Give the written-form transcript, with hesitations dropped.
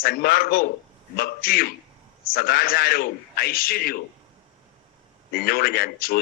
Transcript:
സന്മാർഗവും ഭക്തിയും സദാചാരവും ഐശ്വര്യവും നിന്നോട് ഞാൻ.